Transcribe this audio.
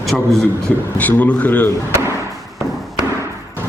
Çok üzüldüm. Şimdi bunu kırıyorum.